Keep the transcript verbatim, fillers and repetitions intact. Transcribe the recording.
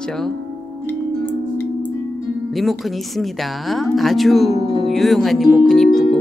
리모컨이 있습니다. 아주 유용한 리모컨 이쁘고.